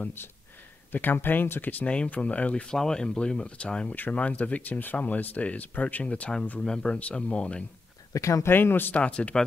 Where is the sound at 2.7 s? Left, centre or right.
Centre.